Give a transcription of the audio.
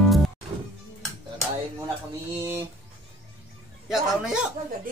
Kakain muna kami. Ya, kaon na ya.